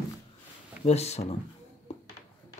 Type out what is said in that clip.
Vəssalam.